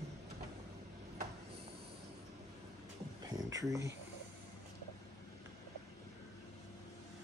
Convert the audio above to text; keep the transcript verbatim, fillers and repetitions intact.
Pantry.